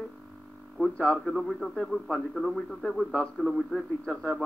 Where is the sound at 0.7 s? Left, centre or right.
Centre.